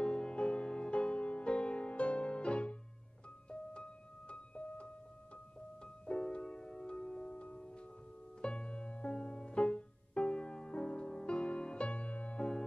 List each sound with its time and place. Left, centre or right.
0.0 s music: centre
6.0 s music: centre
12.4 s music: centre